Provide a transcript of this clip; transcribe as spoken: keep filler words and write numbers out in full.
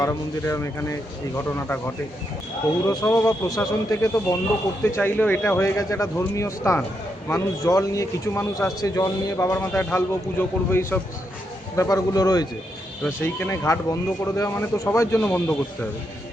মন্দিরে এখানে এই ঘটনাটা ঘটে। পৌরসভা বা প্রশাসন থেকে তো বন্ধ করতে চাইলেও এটা হয়ে গেছে একটা ধর্মীয় স্থান। মানুষ জল নিয়ে, কিছু মানুষ আসছে জল নিয়ে বাবার মাথায় ঢালবো, পুজো করবো, এইসব ব্যাপারগুলো রয়েছে। এবার সেইখানে ঘাট বন্ধ করে দেওয়া মানে তো সবার জন্য বন্ধ করতে হবে।